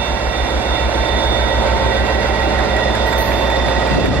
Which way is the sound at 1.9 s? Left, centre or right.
Right.